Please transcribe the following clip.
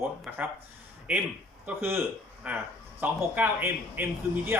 นะครับ M ก็คือ269 M M คือ medium.